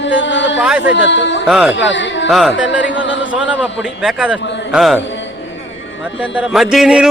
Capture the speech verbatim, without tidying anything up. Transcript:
ಒಂದೊಂದು ಪಾಯಸ ಇದ್ದತ್ತು ಹಾ. ಗ್ಲಾಸ್. ಹಾ. ಮತ್ತೆ ಎಲ್ಲರಿಗೂ ಒಂದೊಂದು ಸೋನಾ ಪುಡಿ ಬೇಕಾದಷ್ಟು. ಹಾ. ಮತ್ತೆಂತರ? ಮಜ್ಜಿಗೆ ನೀರು.